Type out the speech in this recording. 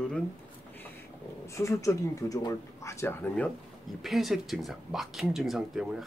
수술적인 교정을 하지 않으면 이 폐색 증상, 막힘 증상 때문에.